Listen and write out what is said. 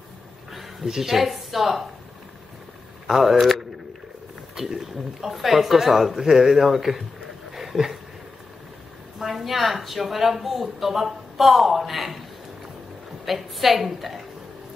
Dici c'è? Cesso. Ah, Offeso, qualcos'altro, sì, vediamo che. Magnaccio, farabutto, pappone, pezzente.